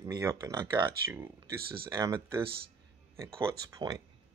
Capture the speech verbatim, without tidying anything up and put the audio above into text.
Me up and I got you. This is amethyst and quartz point.